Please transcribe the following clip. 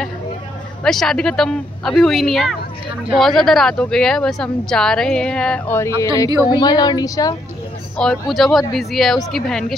बस शादी ख़त्म अभी हुई नहीं है, बहुत ज़्यादा रात हो गई है, बस हम जा रहे हैं। और ये कोमल और निशा और पूजा बहुत बिजी है, उसकी बहन की।